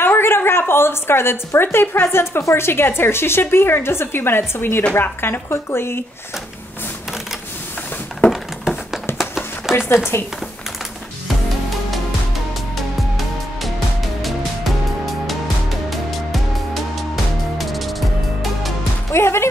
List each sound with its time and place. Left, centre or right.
0.0 s a woman's voice: left
8.3 s a sound: centre
9.9 s a woman's voice: left
15.9 s music: centre
19.1 s speech: left